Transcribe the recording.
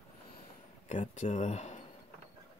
Got